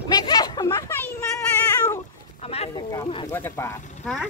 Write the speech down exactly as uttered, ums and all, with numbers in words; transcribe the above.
แม่ค่ะมาให้มาแล้วเอามาถุง ว่าจะบาท ฮะ